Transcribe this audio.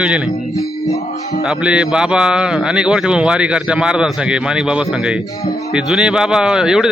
नियोजन आहे. आपले बाबा अनेक वर्षापासून वारी करत्या महाराजांसंगे, माणिक बाबा संगे. ते जुने बाबा एवढे.